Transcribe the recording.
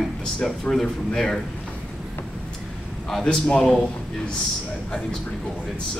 A step further from there, this model is, I think, is pretty cool. It's